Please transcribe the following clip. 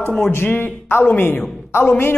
Átomo de alumínio. Alumínio.